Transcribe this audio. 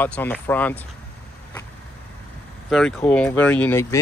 Lights on the front. Very cool, very unique vehicle.